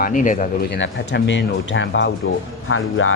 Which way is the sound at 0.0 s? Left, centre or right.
Left.